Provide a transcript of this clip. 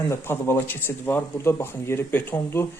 Də podvala keçid var. Burada baxın, yeri betondur.